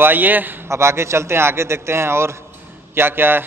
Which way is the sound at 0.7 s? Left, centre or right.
Right.